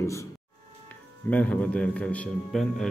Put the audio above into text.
Merhaba değerli kardeşlerim, ben